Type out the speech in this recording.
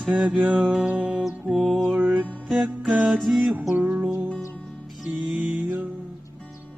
새벽 올 때까지 홀로 피어.